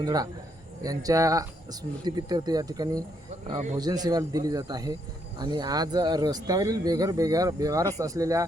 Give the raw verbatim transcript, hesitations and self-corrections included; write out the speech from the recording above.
मुंदडा यांच्या स्मृतिप्रित्यर्थ या ठिकाणी अ, भोजन सेवा दिली जात आहे आणि आज रस्त्यावरील बेघर बेघर बेवारस असलेल्या.